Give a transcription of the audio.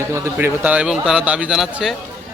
ইতিমধ্যে পেড়ে তারা এবং তারা দাবি জানাচ্ছে।